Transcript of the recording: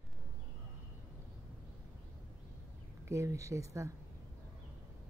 Qué belleza.